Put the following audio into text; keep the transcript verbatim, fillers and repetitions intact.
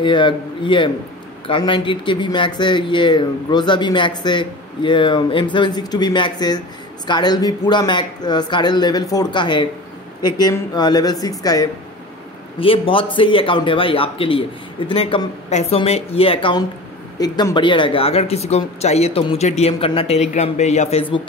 ये car ninety eight के भी मैक्स है, ये ग्रोजा भी मैक्स है, ये M seven six to भी मैक्स है, स्कारल भी पूरा मैक्स, स्कारल लेवल फोर का है, ए के M level six का है। ये बहुत सही अकाउंट है भाई आपके लिए, इतने कम पैसों में ये अकाउंट एकदम बढ़िया रहेगा। अगर किसी को चाहिए तो मुझे डी एम करना टेलीग्राम पे या फेसबुक।